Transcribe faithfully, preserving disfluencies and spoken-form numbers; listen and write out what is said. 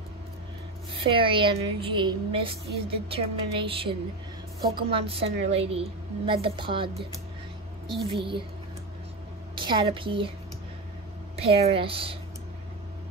Fairy Energy, Misty's Determination, Pokemon Center Lady, Metapod, Eevee, Caterpie, Paris.